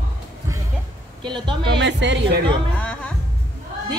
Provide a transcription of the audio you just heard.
Que lo tome serio. Tome. Ajá.